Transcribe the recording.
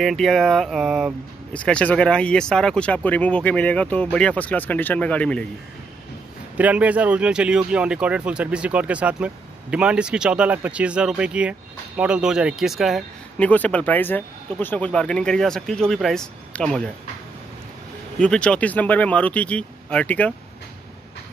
या स्क्रैचेस वगैरह है, ये सारा कुछ आपको रिमूव होकर मिलेगा। तो बढ़िया first class condition में गाड़ी मिलेगी। 93,000 ओरिजिनल चली होगी, on recorded full service record के साथ में। डिमांड इसकी 14,25,000 रुपये की है। मॉडल 2021 का है, निगोशिएबल प्राइस है, तो कुछ ना कुछ बार्गेनिंग करी जा सकती है, जो भी प्राइस कम हो जाए। यूपी 34 नंबर में मारुति की अर्टिगा।